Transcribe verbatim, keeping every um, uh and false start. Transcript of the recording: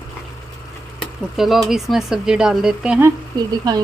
तो चलो अब इसमें सब्जी डाल देते हैं, फिर दिखाएंगे।